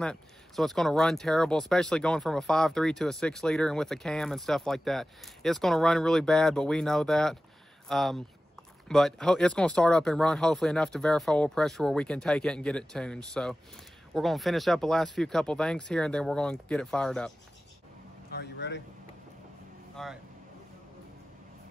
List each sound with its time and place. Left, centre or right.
0.0 s speech: centre
18.3 s speech: left
20.0 s speech: centre